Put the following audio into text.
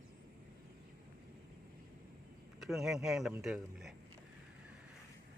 เครื่องแห้งๆเดิมๆเลย